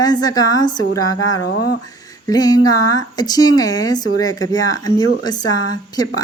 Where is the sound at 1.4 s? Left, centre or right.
Left.